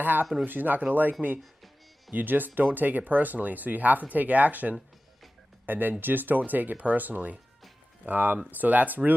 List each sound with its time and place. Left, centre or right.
0.0 s speech: right
2.1 s speech: right
5.7 s speech: right